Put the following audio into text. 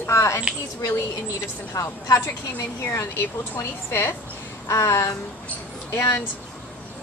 And he's really in need of some help. Patrick came in here on April 25th, and